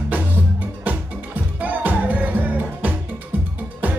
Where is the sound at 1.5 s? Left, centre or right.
Right.